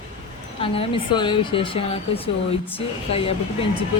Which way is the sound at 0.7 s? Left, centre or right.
Centre.